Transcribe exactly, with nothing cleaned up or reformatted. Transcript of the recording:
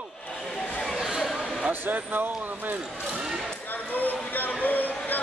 I said no in a minute. You gotta move, you gotta move, you gotta